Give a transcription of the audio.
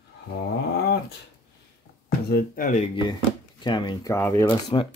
Hát, ez egy eléggé kemény kávé lesz, mert